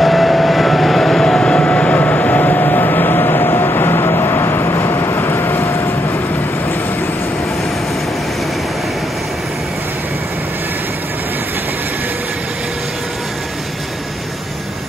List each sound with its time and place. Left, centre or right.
0.0 s vehicle: centre
1.2 s vehicle: left